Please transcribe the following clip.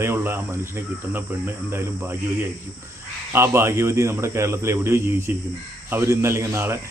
ഉള്ള ആ മനുഷ്യനെ കിട്ടുന്ന പെണ്ണ് എന്തായാലും ഭാഗ്യവതിയായിരിക്കും. ആ ഭാഗ്യവതി നമ്മുടെ കേരളത്തിൽ എവിടെയോ ജീവിച്ചിരിക്കുന്നു. അവരിന്നല്ലെങ്കിൽ നാളെ.